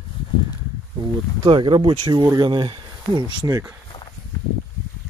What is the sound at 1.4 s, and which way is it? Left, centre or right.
Speech, right.